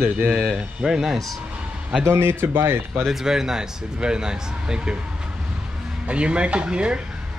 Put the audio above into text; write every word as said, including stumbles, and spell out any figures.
Yeah, yeah, very nice. I don't need to buy it, but it's very nice. It's very nice. Thank you. And you make it here?